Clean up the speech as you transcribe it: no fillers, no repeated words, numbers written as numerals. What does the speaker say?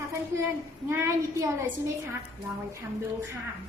เพื่อนๆ ง่ายนิดเดียวเลยใช่ไหมคะ ลองไปทำดูค่ะ